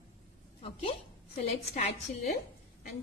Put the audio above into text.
Okay, so let's start, children. And